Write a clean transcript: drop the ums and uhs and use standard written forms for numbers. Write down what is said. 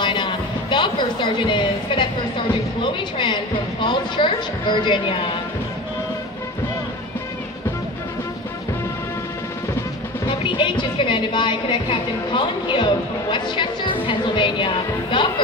The First Sergeant is Cadet First Sergeant Chloe Tran from Falls Church, Virginia. Company H is commanded by Cadet Captain Colin Keogh from Westchester, Pennsylvania. The